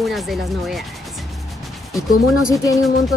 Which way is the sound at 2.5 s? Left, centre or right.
Centre.